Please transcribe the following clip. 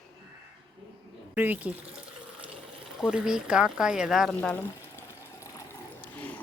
குருவிக்கு, குருவி காக்கா எதாக இருந்தாலும்.